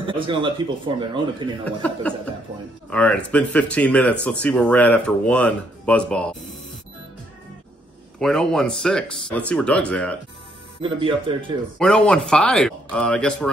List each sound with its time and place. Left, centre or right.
0.0 s speech: centre
1.8 s speech: centre
8.2 s speech: centre
10.8 s speech: centre
11.8 s speech: centre